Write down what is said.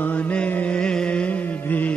ने भी।